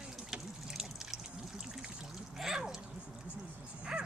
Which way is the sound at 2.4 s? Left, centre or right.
Centre.